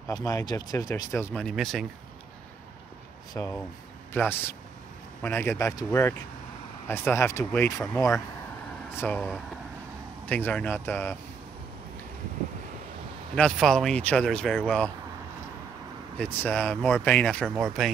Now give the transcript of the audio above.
Of my objective, there's still money missing. So plus, when I get back to work, I still have to wait for more. So things are not following each other's very well. It's more pain after more pain.